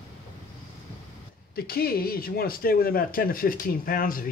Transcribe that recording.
The key is you want to stay within about 10 to 15 pounds of